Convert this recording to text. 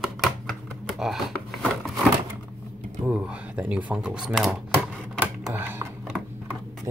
Ooh, that new Funko smell.